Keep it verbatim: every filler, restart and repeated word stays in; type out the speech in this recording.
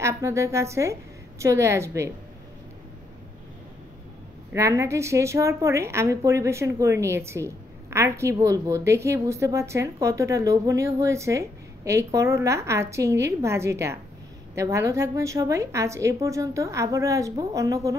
আপনাদের কাছে চলে আসবে। রান্নাটি শেষ হওয়ার পরে আমি পরিবেশন করে নিয়েছি। আর কি বলবো, দেখেই বুঝতে পারছেন কতটা লোভনীয় হয়েছে এই করলা আর চিংড়ির ভাজিটা। তা ভালো থাকবেন সবাই। আজ এ পর্যন্ত, আবারও আসবো অন্য কোনো।